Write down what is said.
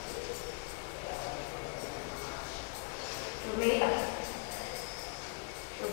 To make.